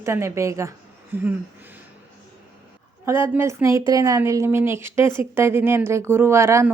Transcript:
ತಾನೆ ಬೇಗ. ಅದಾದಮೇಲೆ ಸ್ನೇಹಿತರೆ, ನಾನಿಲ್ಲಿ ನಿಮಗೆ ನೆಕ್ಸ್ಟ್ ಡೇ ಸಿಗ್ತಾಯಿದ್ದೀನಿ, ಅಂದರೆ ಗುರುವಾರ.